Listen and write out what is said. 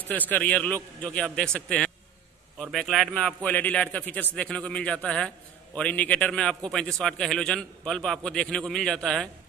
तो इसका rear look जो कि आप देख सकते हैं। और बैकलाइट में आपको LED light का फीचर्स देखने को मिल जाता है और इंडिकेटर में आपको 35 वाट का हेलोजन बल्ब आपको देखने को मिल जाता है।